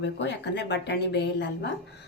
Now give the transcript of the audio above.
ಯಾಕಂದರೆ ಬಟಾಣಿ ಬೇಯಲ್ಲ ಅಲ್ವಾ.